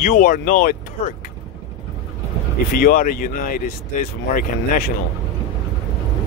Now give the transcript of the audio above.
You are not a Turk if you are a United States of American national.